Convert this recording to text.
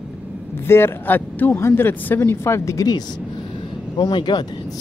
They're at 275 degrees. Oh my god, it's